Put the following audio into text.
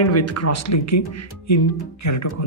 With cross-linking in keratoconus.